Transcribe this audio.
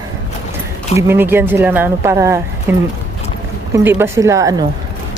Binigyan sila na ano para hindi ba sila ano.